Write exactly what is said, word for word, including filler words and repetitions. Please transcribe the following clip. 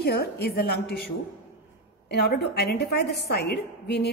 Here is the lung tissue. In order to identify the side, we need